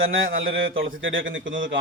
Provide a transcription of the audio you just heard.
തന്നെ നല്ലൊരു തുളസി ചെടിയൊക്കെ നിൽക്കുന്നത്.